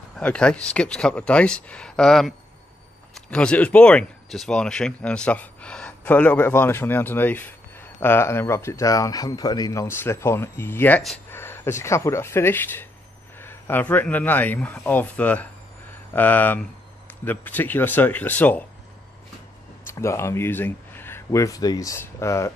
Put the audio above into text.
Okay, skipped a couple of days because it was boring, just varnishing and stuff. Put a little bit of varnish on the underneath and then rubbed it down. Haven't put any non-slip on yet. There's a couple that are finished, and I've written the name of the particular circular saw that I'm using with these.